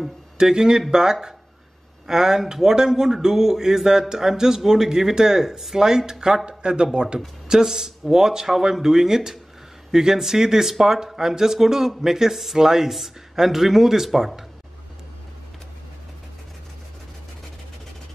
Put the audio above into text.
Taking it back, and what I'm going to do is that I'm just going to give it a slight cut at the bottom. Just watch how I'm doing it. You can see this part. I'm just going to make a slice and remove this part.